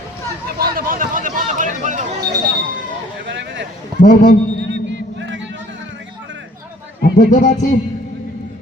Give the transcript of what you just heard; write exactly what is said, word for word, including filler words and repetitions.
বল বল। আমি দেখতে পাচ্ছি।